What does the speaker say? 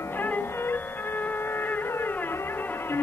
(no speech)